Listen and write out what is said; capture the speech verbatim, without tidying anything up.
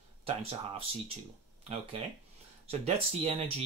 times a half C two. Okay, so that's the energy.